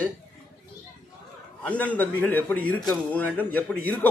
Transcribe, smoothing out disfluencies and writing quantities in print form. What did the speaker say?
அண்ணன் தம்பிகள் எப்படி இருக்க வேண்டும், எப்படி இருக்க.